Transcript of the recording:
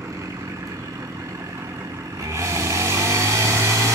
(no speech)